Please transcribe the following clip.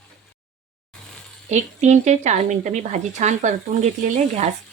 एक 3 ते 4 मिनटं मी भाजी छान परतून घेतलेली आहे. गॅस.